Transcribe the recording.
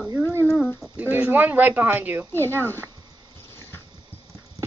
You really know. Dude, there's one right behind you. Yeah, now.